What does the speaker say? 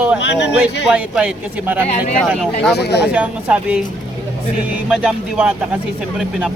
Wait, quiet, quiet kasi marami nagtatanong. Kasi ang sabi, si Madam Diwata kasi siyempre.